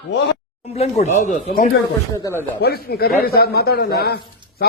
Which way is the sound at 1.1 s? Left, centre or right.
Left.